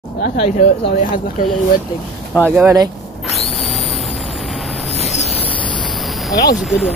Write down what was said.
That's how you tell it's on. It has like a little red thing. Alright, get ready. Oh, that was a good one.